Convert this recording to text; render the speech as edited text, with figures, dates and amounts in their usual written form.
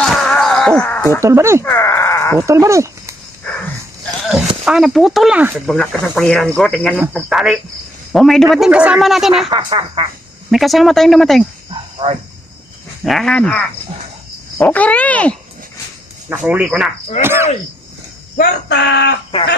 Oh, putol ba rin? Putol ba rin? Ah, naputol na. Sobrang lakas ng pangiran ko. Tingnan mo pagtali. Oh, may dumating kasama natin ha. May kasama tayong dumating. Ay. Yan. Okay rin. Nahuli ko na. Kwarta!